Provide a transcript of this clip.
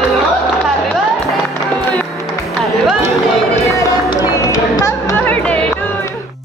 Happy birthday to you. Happy birthday dear Happy birthday to you.